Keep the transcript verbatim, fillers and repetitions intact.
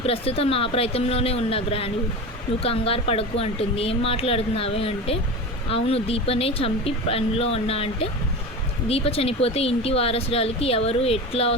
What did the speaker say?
ప్రస్తుతం ఆ ప్రయత్నంలోనే ఉన్నా గ్రానీ, నువ్వు కంగారు పడకు అంటుంది. ఏం మాట్లాడుతున్నావే అంటే, అవును దీపనే చంపి పనిలో ఉన్నా అంటే, దీప చనిపోతే ఇంటి వారసురాలికి ఎవరు ఎట్లా?